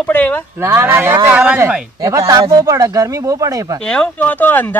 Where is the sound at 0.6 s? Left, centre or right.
Right.